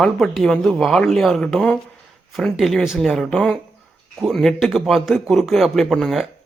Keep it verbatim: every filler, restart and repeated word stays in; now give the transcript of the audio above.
வால்பட்டி வந்து வால்லையாக இருக்கட்டும், ஃப்ரண்ட் எலிவேஷன்லையாக இருக்கட்டும், கு நெட்டுக்கு பார்த்து குறுக்கு அப்ளை பண்ணுங்கள்.